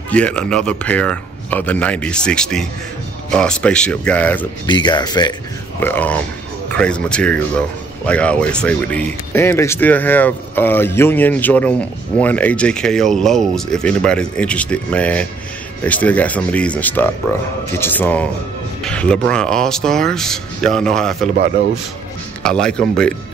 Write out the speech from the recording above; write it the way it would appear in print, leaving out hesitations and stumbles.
Yet another pair of the 9060 spaceship guys, B guy fat, but crazy materials though, like I always say with these. And they still have Union Jordan 1 AJKO lows if anybody's interested, man. They still got some of these in stock, bro. Get you some. LeBron All-Stars. Y'all know how I feel about those. I like them, but